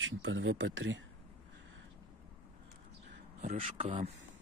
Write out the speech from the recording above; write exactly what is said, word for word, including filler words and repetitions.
Очень по два, по три рожка.